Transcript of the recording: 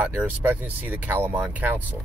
They're expecting to see the Kalaman Council.